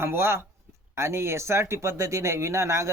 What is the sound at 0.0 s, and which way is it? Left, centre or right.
Speech, right.